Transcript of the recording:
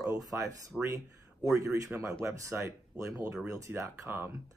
4053, or you can reach me on my website, williamholderrealty.com.